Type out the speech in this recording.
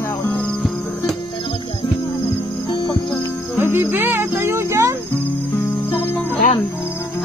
Ay, bibi, tayo dyan. Yan.